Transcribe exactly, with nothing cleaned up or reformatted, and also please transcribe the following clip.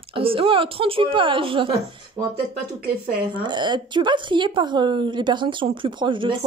Ah, c'est- wow, trente-huit pages. On va peut-être pas toutes les faire, hein. Euh, tu veux pas trier par euh, les personnes qui sont le plus proches de Ben, toi?